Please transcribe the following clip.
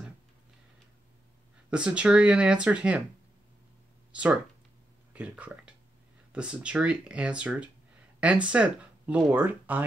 The centurion answered him. Sorry, get it correct. The centurion answered and said, Lord, I